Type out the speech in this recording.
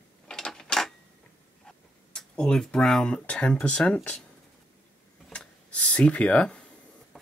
Olive brown 10%, sepia.